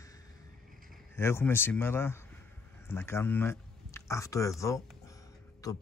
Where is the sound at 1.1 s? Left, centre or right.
Centre.